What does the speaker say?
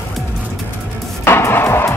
(no speech)